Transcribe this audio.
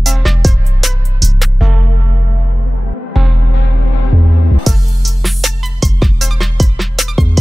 (no speech)